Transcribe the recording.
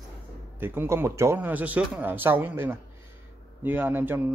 Thì cũng có một chỗ xước xước ở sau nhé, đây này. Như anh em trong.